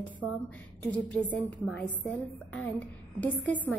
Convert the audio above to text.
Platform to represent myself and discuss my